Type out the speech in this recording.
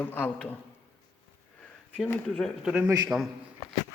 Auto. Firmy, które myślą.